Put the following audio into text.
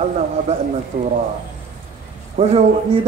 Habaan manthura. Kwa hivyo ni.